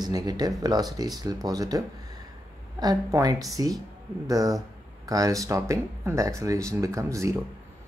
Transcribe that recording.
Negative, velocity is still positive. At point C, the car is stopping and the acceleration becomes 0.